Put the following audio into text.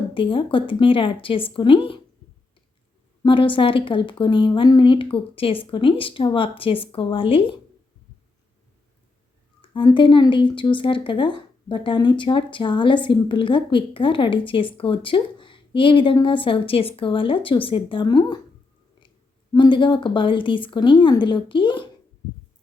కొద్దిగా కొత్తిమీర యాడ్ చేసుకుని మరోసారి కలుపుకొని 1 మినిట్ కుక్ చేసుకొని స్టవ్ ఆఫ్ చేసుకోవాలి. అంతేనండి, చూసారు కదా, బఠానీ చాట్ చాలా సింపుల్గా క్విక్గా రెడీ చేసుకోవచ్చు. ఏ విధంగా సర్వ్ చేసుకోవాలో చూసేద్దాము. ముందుగా ఒక బౌల్ తీసుకొని అందులోకి